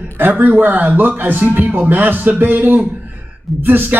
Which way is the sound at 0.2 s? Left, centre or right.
Right.